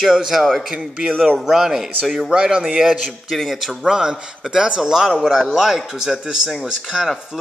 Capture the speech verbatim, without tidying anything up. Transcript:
Shows how it can be a little runny. So you're right on the edge of getting it to run, but that's a lot of what I liked, was that this thing was kind of fluid.